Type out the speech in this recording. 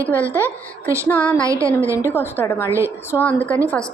వెళ్తే కృష్ణ నైట్ 8ంటికి వస్తాడు మళ్ళీ. సో అందుకని ఫస్ట్.